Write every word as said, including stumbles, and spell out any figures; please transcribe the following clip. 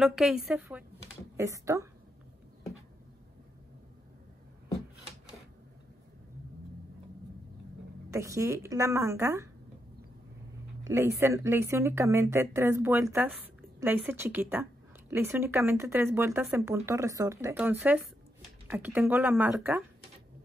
Lo que hice fue esto. Tejí la manga, le hice, le hice únicamente tres vueltas, la hice chiquita, le hice únicamente tres vueltas en punto resorte. Entonces aquí tengo la marca.